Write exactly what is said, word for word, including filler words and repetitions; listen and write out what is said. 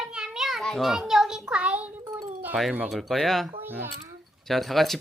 왜냐면 어. 난 여기 과일 분야. 과일 먹을 거야? 어. 자, 다 같이.